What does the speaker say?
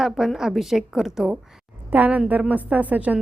आपण अभिषेक करतो. त्यानंतर मस्त असं.